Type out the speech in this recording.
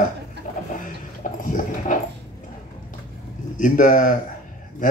சரி, இந்த.